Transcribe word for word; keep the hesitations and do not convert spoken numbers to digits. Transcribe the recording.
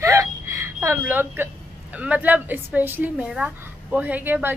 हम लोग मतलब स्पेशली मेरा पोहे के।